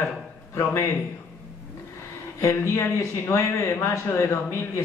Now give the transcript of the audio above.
Promedio. El día 19 de mayo de 2019.